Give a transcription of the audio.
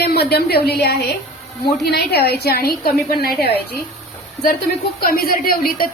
मध्यम ठेवलेली आहे, मोठी नाही ठेवायची आणि कमी पण नाही ठेवायची. जर तुम्ही खूप कमी जर ठेवली तर.